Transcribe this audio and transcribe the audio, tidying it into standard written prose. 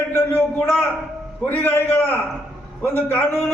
ಕೂಡ ಕುರಿಗಾಯಿಗಳ ಒಂದು ಕಾನೂನು.